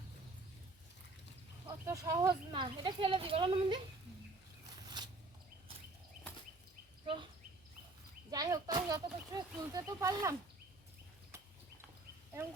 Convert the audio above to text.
অত সহজ না। এটা ফেলে দিই বলো না মন্দির। তো যাই হোক, তাও যত কষ্ট তুলতে তো পারলাম। এরকম।